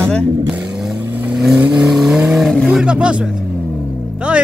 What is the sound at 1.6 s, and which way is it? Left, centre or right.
Speech, centre.